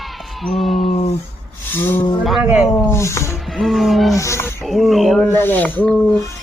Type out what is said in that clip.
কেমন লাগে?